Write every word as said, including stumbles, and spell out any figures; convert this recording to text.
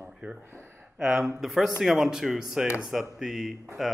Here. Um, the first thing I want to say is that the uh,